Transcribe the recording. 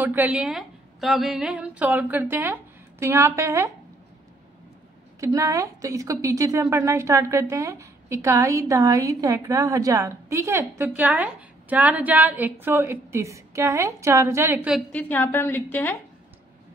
Note कर लिए हैं। तो अब इन्हें हम सॉल्व करते हैं। तो यहाँ पे है कितना है, तो इसको पीछे से हम पढ़ना स्टार्ट करते हैं। इकाई, दहाई, सैकड़ा, हजार, ठीक है। तो क्या है 4131, क्या है 4131। यहाँ पर हम लिखते हैं।